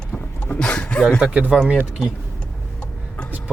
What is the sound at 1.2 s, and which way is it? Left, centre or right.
Speech, centre.